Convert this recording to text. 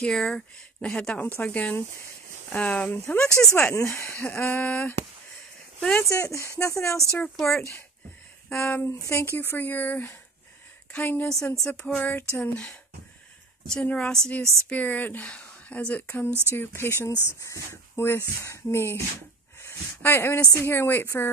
Here, and I had that one plugged in. I'm actually sweating. But that's it. Nothing else to report. Thank you for your kindness and support and generosity of spirit as it comes to patience with me. All right, I'm going to sit here and wait for